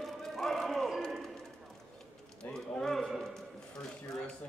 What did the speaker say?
Nate Owens, first year wrestling.